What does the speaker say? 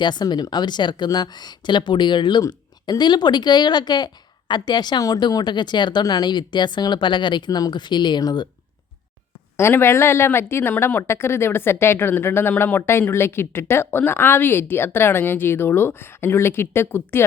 വ്യത്യാസം വരും. അവർ ചേർക്കുന്ന ചില പൊടികളിലും എന്തെങ്കിലും പൊടിക്കൈകളൊക്കെ അത്യാവശ്യം അങ്ങോട്ടും ഇങ്ങോട്ടൊക്കെ ചേർത്തുകൊണ്ടാണ് ഈ വ്യത്യാസങ്ങൾ പല കറിക്കും നമുക്ക് ഫീൽ ചെയ്യണത്. അങ്ങനെ വെള്ളമെല്ലാം വറ്റി നമ്മുടെ മുട്ടക്കറി ഇതിവിടെ സെറ്റായിട്ട് വന്നിട്ടുണ്ട്. നമ്മുടെ മുട്ട അതിന്റെ ഉള്ളിലേക്ക് ഇട്ടിട്ട് ഒന്ന് ആവി കയറ്റി, അത്രയാണ് ഞാൻ ചെയ്തോളൂ. അതിന്റെ ഉള്ളിലേക്ക് ഇട്ട് കുത്തി.